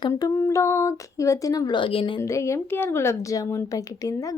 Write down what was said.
Welcome to vlog. ಇವತ್ತಿನ vlog ಏನಂದರೆ MTR gulab jamun ಪ್ಯಾಕೆಟಿಂದ.